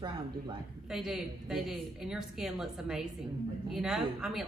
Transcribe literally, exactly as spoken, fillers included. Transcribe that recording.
Try them, do like 'em. They do, they Yes. do. And your skin looks amazing. You know, you. I mean,